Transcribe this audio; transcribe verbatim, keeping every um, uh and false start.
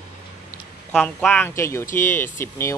ความกว้างจะอยู่ที่ สิบ นิ้ว